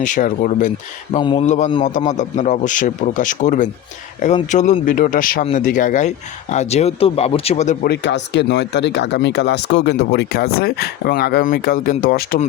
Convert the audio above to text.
Share করবেন এবং মূল্যবান মতামত আপনারা অবশ্যই প্রকাশ করবেন। এখন চলুন ভিডিওটার সামনের দিকে আগাই। আর যেহেতু বাবুর্চি পদের পরীক্ষা আজকে 9 তারিখ, আগামীকাল আজকেও কিন্তু পরীক্ষা আছে এবং আগামীকাল কিন্তু অষ্টম।